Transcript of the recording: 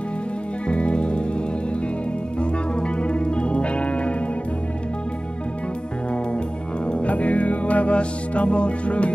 Have you ever stumbled through